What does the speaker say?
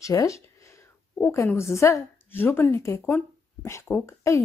الدجاج، وكنوزع الجبن اللي كيكون محكوك اي.